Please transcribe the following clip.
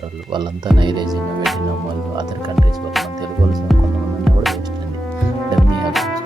వాళ్ళంతా Nigeria, Vietnam వాళ్ళు, other countries వాళ్ళు. మన తెలుగు వాళ్ళు కొంతమంది ఉన్నా కూడా వేస్ట్ అండి, డమ్మీ.